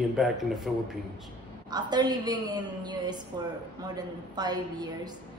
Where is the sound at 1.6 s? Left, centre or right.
Centre.